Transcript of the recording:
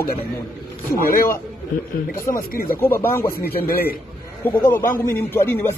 Diamond. Si umeelewa? Nikasema sikiliza, kwa babangu asinitembelee. Huko kwa babangu mimi ni mtu wa dini basi.